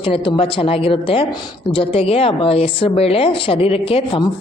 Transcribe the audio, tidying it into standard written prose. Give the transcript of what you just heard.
ತುಂಬ ಚೆನ್ನಾಗಿರುತ್ತೆ. ಜೊತೆಗೆ ಹೆಸರುಬೇಳೆ ಶರೀರಕ್ಕೆ ತಂಪು.